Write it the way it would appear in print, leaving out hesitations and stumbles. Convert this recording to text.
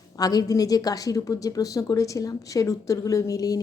আগের দিনে যে কাশির উপর যে প্রশ্ন করেছিলাম, সে উত্তরগুলো মিলিয়ে।